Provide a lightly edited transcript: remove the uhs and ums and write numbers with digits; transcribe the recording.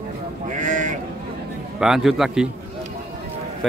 Lanjut lagi.